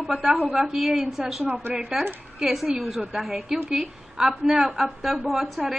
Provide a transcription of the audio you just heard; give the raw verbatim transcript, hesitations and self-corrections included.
पता होगा कि ये इंसर्शन ऑपरेटर कैसे यूज होता है, क्योंकि आपने अब तक बहुत सारे।